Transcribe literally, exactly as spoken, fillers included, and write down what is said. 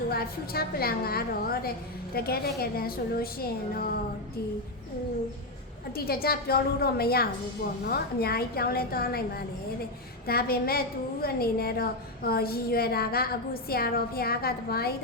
သူက future plan ကတော့တဲ့တကယ်တကယ်တမ်းဆိုလို့ရှိရင်တော့ဒီဟိုအတိအကျပြောလို့တော့မရဘူးပေါ့နော်အများကြီးပြောင်းလဲသွားနိုင်ပါတယ်တဲ့ဒါပေမဲ့သူအနေနဲ့တော့ဟောရည်ရွယ်တာကအခုဆရာတော်ဘုရားကတပိုင်း။